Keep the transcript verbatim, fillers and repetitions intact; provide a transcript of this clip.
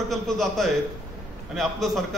प्रकल्प जात आहेत आणि आपलं सरकार.